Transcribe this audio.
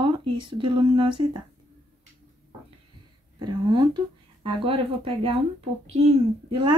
Isso de luminosidade. Pronto. Agora, eu vou pegar um pouquinho de